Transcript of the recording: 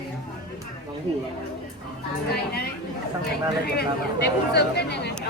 ช่างแต่งหน้าละเอียดมากนะครับ